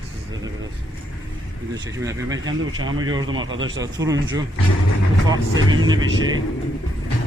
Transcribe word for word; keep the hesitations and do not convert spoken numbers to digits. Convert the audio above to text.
Sizlere biraz video çekim yapayım. Ben kendi uçağımı gördüm arkadaşlar. Turuncu, ufak, sevimli bir şey.